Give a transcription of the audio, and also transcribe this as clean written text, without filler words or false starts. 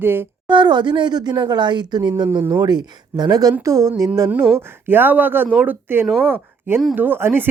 ಸುಮಾರು 15 ದಿನಗಳಾಯಿತು ನಿನ್ನನ್ನು ನೋಡಿ. ನನಗಂತೂ ನಿನ್ನನ್ನು ಯಾವಾಗ ನೋಡುತ್ತೇನೋ ಎಂದು ಅನಿಸಿ.